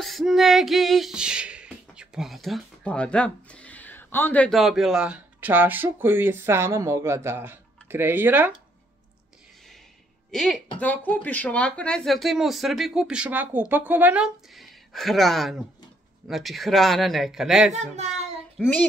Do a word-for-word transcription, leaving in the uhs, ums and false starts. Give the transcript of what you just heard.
Snegić. Pada, pada. Onda je dobila čašu koju je sama mogla da kreira. I da kupiš ovako, ne znam jel to ima u Srbiji, kupiš ovako upakovano, hranu. Znači hrana neka, ne znam. Mi.